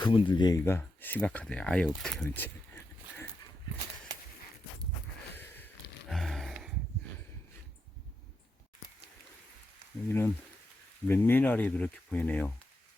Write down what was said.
그분들 얘기가 심각하대요. 아예 없대요, 이제. 여기는 맨미나리도 이렇게 보이네요.